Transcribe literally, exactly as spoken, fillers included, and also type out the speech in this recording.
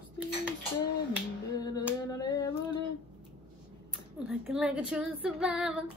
Still standing better than I ever did. Looking like a true survivor.